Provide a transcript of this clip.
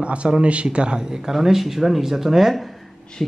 আচরণের শিকার হয়। এ কারণে শিশুরা নির্যাতনের।